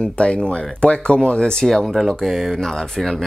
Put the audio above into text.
Pues como os decía, un reloj que nada, al final me